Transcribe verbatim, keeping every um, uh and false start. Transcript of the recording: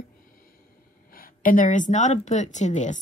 And there is not a book to this.